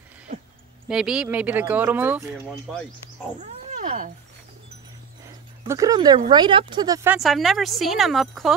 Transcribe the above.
Maybe the goat will move. Me in one bite. Oh. Look at them, they're right up to the fence. I've never seen them up close.